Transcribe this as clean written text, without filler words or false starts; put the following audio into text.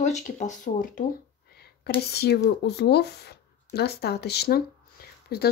Точки по сорту. Красивые, узлов достаточно. Пусть даже.